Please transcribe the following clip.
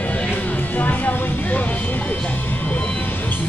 So I know when you're.